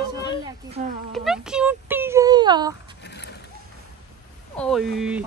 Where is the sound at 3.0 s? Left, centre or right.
Left.